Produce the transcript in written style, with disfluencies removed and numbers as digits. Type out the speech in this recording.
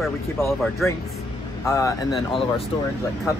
Where we keep all of our drinks, and then all of our storage, like cup.